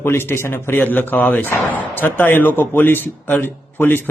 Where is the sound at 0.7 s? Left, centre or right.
Left.